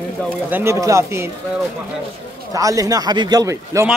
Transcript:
ذني ب 30. تعال لي هنا حبيب قلبي لو ما.